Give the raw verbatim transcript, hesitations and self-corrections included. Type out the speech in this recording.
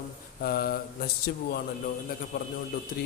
ആ, നശിച്ചു പോവാണല്ലോ എന്നൊക്കെ പറഞ്ഞുകൊണ്ട് ഒത്തിരി.